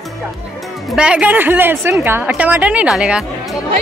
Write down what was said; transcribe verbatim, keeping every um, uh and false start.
बैगन और लहसुन का, और टमाटर नहीं डालेगा?